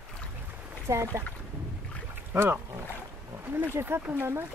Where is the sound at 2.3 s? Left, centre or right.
Right.